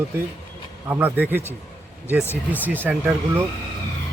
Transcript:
আমরা দেখেছি যে সিটিসি সেন্টারগুলো।